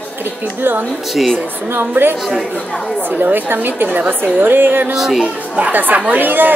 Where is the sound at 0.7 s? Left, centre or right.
Right.